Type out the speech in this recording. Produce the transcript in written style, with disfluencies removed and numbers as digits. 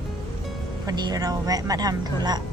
พอดีเราแวะมาทำธุระ